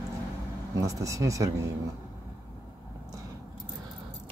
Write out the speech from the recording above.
Анастасия Сергеевна.